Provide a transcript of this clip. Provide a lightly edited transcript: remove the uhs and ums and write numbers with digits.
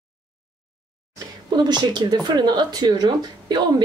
Bunu bu şekilde fırına atıyorum. Bir 15